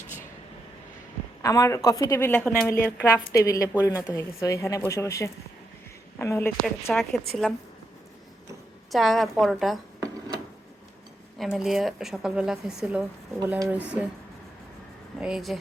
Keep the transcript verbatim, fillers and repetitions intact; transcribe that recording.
আমার coffee table এখন অ্যামেলিয়ার craft টেবিলে পরিণত হয়ে গেছে। এখানে বসে বসে আমি হলে একটা চা খেচ্ছিলাম, চা আর পরোটা। অ্যামেলিয়া সকালবেলা খেয়েছিল, ওগুলা রয়েছে। এই যে।